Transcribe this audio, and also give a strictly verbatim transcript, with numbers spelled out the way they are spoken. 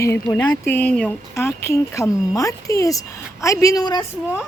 Ayan po natin yung aking kamatis. Ay, binuras mo?